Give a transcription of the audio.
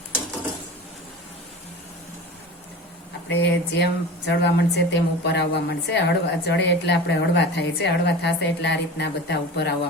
આપણે જેમ ચડવા મળશે તેમ ઉપર આવવા મળશે. હળવા ચડે એટલે આપણે હળવા થાય છે, હળવા થશે એટલે આ રીતના બધા ઉપર આવવા.